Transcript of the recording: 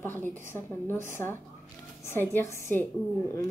Parler de ça maintenant, ça. C'est-à-dire c'est où on